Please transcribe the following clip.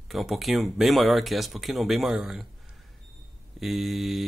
Que é um pouquinho bem maior que essa, um pouquinho não, bem maior, né? E